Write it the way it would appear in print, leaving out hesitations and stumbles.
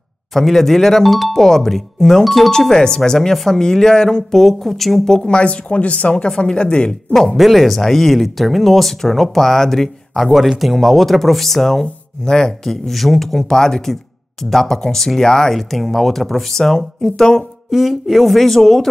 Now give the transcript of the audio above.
A família dele era muito pobre. Não que eu tivesse, mas a minha família tinha um pouco mais de condição que a família dele. Bom, beleza. Aí ele terminou, se tornou padre. Agora ele tem uma outra profissão, né? Que junto com o padre que dá para conciliar, ele tem uma outra profissão. Então, e eu vez ou outra